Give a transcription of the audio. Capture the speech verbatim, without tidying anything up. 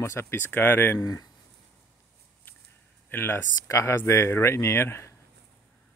Vamos a piscar en, en las cajas de Rainier.